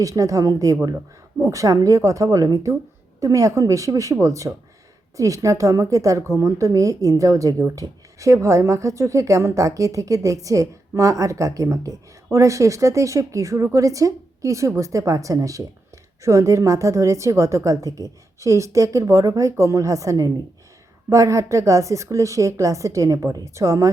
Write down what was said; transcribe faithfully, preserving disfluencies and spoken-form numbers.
তৃষ্ণা ধমক দিয়ে বলল, মুখ সামলিয়ে কথা বলো মিতু, তুমি এখন বেশি বেশি বলছো। তৃষ্ণার ধমকে তার ঘুমন্ত মেয়ে ইন্দ্রাও জেগে ওঠে। সে ভয় মাখা চোখে কেমন তাকিয়ে থেকে দেখছে মা আর কাকিমাকে। ওরা শেষটাতে এসব কী শুরু করেছে কিছু বুঝতে পারছে না সে। সন্ধ্যের মাথা ধরেছে গতকাল থেকে। সে ইশতিয়াকের বড় ভাই কমল হাসানের মেয়ে। বারহাট্টা গার্লস স্কুলে সে ক্লাসে টেনে পড়ে। ছ মাস।